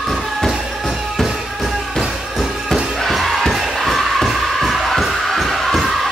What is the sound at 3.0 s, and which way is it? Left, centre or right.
Music, centre.